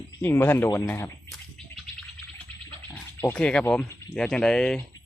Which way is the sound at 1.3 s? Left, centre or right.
Centre.